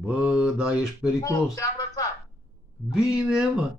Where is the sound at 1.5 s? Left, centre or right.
Centre.